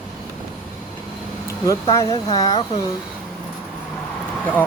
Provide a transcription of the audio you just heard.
รสใต้แท้ๆก็คือ จะออก